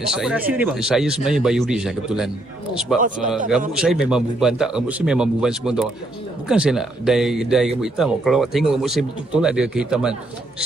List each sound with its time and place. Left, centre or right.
0.0 s speech: centre